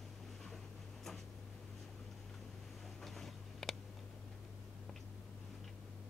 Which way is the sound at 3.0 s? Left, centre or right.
Centre.